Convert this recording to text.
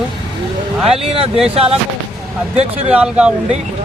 ఆలీన దేశాలకు అధ్యక్షురాలుగా ఉండి.